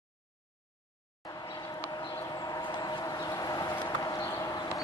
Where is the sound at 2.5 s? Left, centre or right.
Left.